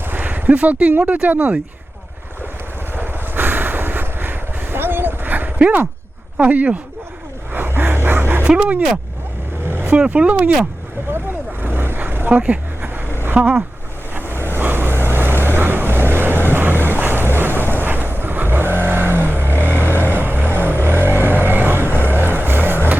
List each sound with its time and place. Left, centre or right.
0.1 s speech: right
2.9 s vehicle: right
6.3 s speech: right
7.5 s gasp: right
8.4 s speech: centre
9.6 s vehicle: right
10.1 s speech: right
11.6 s vehicle: right
12.3 s speech: right
13.2 s vehicle: right
17.3 s wind noise: right
17.7 s vehicle: right